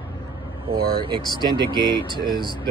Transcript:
Or Extendogate is